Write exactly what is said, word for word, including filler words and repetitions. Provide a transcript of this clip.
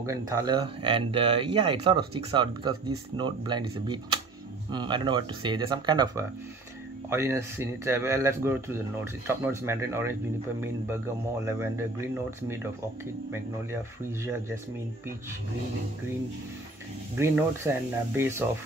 Morgenthaler, and uh, yeah, it sort of sticks out because this note blend is a bit, mm, I don't know what to say, there's some kind of uh, oiliness in it. Uh, well, let's go through the notes. Top notes: mandarin orange, juniper mint, bergamot, lavender. Green notes made of orchid, magnolia, freesia, jasmine, peach, green, green, green notes, and uh, base of